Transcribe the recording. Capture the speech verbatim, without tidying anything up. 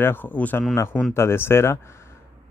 Usan una junta de cera.